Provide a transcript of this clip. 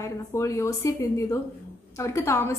അപ്പോൾ യോസേഫ് എന്ത് ചെയ്തു? അവർക്ക് താമസിക്കാൻ.